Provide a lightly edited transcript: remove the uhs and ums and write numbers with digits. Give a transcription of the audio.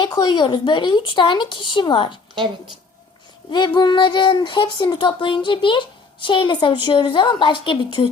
Koyuyoruz. Böyle üç tane kişi var. Evet. Ve bunların hepsini toplayınca bir şeyle savaşıyoruz ama başka bir kötü.